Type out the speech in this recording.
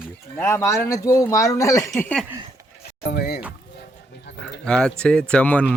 ના, મારે ન જોવું, મારું ના લે. તમે એમ. આ છે ચમન.